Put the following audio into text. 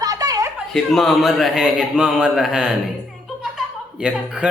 హిడ్మా అమర్ రహే, హిడ్మా అమర్ రహే అని. ఎక్కడ?